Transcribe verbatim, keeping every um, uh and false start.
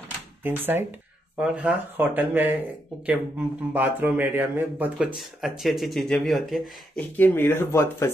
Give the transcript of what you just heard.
Inside. और हाँ, hotel में के बाथरूम एरिया में बहुत कुछ अच्छी अच्छी चीज़ें भी होती है। एक ये मिरर बहुत।